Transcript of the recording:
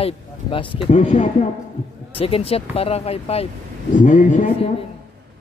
Basket. First shot. Second shot para kay Pipe. Second shot.